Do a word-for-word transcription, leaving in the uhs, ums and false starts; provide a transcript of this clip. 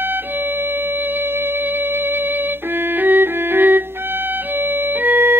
(no speech)